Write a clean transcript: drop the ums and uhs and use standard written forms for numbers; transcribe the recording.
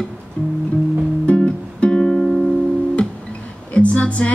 It's not.